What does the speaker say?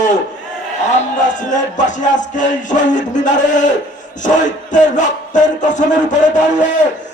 আমরা সিলেটবাসী আজকে এই শহীদ মিনারে শহীদদের রক্তের কসমের উপরে দাঁড়িয়ে।